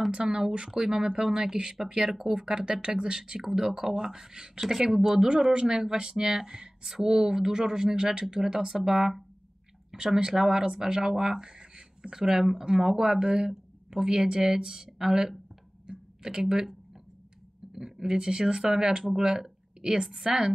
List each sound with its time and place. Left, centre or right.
0.1 s speech: right
2.4 s speech: right
3.4 s speech: centre
7.9 s speech: right
8.5 s speech: centre
17.7 s speech: centre